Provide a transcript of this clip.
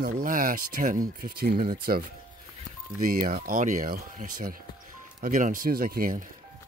The last 10-15 minutes of the audio, I said, I'll get on as soon as I can.